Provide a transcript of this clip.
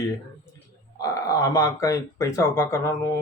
આમાં કંઈ પૈસા ઊભા કરવાનું.